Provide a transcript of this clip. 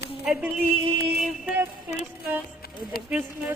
I believe that Christmas, the Christmas.